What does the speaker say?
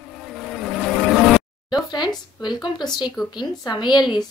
Hello friends, welcome to Sri cooking. சமையல்.